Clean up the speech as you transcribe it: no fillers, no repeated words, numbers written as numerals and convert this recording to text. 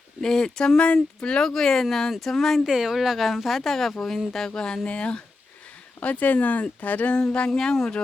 네, 블로그에는 전망대에 올라가면 바다가 보인다고 하네요. 어제는 다른 방향으로.